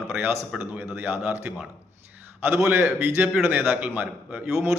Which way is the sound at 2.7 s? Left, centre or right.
Right.